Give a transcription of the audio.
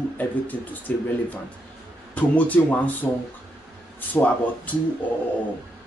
Everything to stay relevant, promoting one song for about 2 or